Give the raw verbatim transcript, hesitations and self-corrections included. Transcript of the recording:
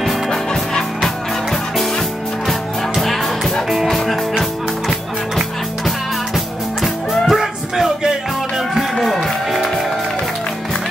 Brooks Millgate on them keyboards.